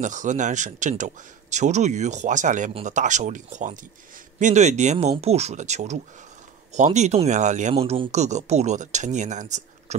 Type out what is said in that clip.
的河南省郑州，求助于华夏联盟的大首领黄帝。面对联盟部属的求助，黄帝动员了联盟中各个部落的成年男子，准。